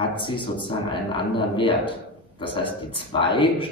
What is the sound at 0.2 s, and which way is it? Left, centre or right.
A man's voice, centre.